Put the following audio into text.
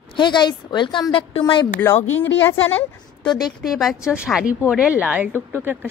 Hey guys, welcome back to my blogging Riya channel. তো দেখতেই পাচ্ছ শাড়ি পরে লাল টুকটুকে একটা।